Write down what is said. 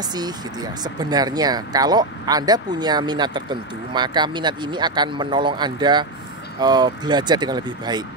Sih gitu ya. Sebenarnya kalau Anda punya minat tertentu, maka minat ini akan menolong Anda belajar dengan lebih baik.